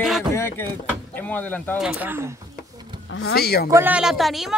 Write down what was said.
Fíjate que hemos adelantado bastante. Ajá. Sí, hombre. Con lo de la tarima.